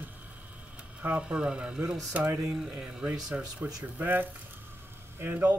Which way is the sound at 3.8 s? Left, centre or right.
Right.